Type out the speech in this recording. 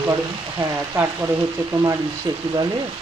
হ্যাঁ, তারপরে হচ্ছে তোমার ইসে কি বলে।